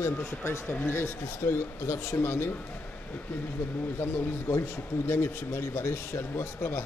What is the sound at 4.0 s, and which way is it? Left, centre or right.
Speech, left.